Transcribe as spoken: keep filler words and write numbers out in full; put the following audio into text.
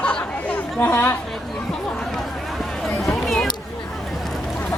นะฮะ